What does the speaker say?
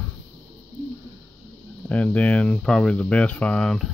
And then probably the best find